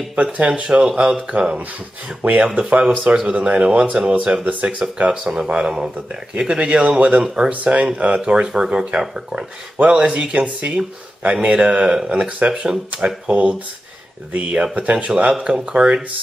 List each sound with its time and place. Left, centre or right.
0.1 s speech: right
5.2 s speech: centre
9.8 s speech: right
14.8 s speech: right